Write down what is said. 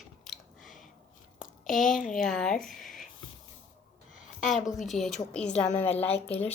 Eğer bu videoya çok izlenme ve like gelirse.